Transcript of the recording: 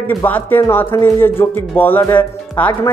की बात करें नाथन एलियस जो कि बॉलर है, 8 मैच।